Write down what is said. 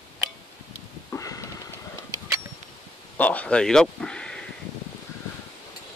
Oh, there you go.